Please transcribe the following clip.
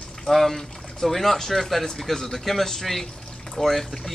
So we're not sure if that is because of the chemistry or if the